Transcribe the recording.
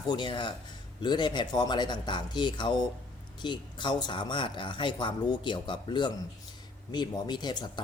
พวกนี้นะหรือในแพลตฟอร์มอะไรต่างๆ ที่เขาสามารถให้ความรู้เกี่ยวกับเรื่อง มีดหมอมีดเทพสัต